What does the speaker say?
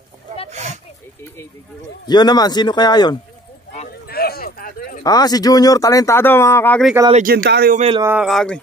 Yun naman, sino kaya yun? Ah, si Junior Talentado mga kaagri, kala legendary Umel mga kaagri.